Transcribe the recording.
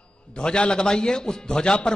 ध्वजा लगवाइए, उस ध्वजा पर।